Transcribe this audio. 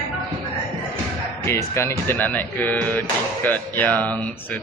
Okay, sekarang ni kita nak naik ke tingkat yang.